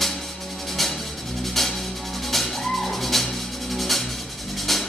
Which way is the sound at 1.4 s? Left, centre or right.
Centre.